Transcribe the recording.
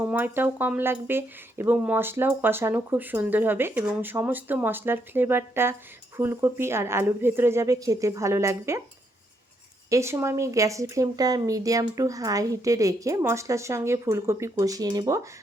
সময়টাও কম লাগবে এবং মশলাও কষানো খুব সুন্দর হবে এবং সমস্ত মশলার ফ্লেভারটা ফুলকপি আর আলুর ভেতরে যাবে, খেতে ভালো লাগবে। এই সময় আমি গ্যাসের ফ্লেমটা medium to high হিটে রেখে মশলার সঙ্গে ফুলকপি কষিয়ে নেব।